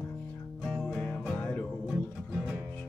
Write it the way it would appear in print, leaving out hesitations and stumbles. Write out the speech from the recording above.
Who am I to hold a grudge?